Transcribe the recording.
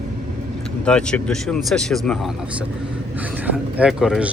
Датчик дощу, ну це ще з Мегана все. Екорежим.